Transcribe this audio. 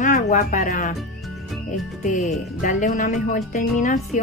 Agua para darle una mejor terminación.